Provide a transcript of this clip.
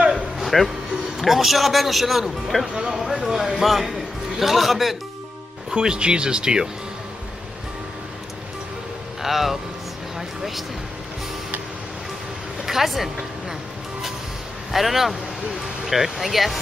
Okay. כמו משה רבנו שלנו. מה? צריך לכבד. Who is Jesus to you? Oh, it's a hard question. A cousin? No. I don't know. Okay. I guess.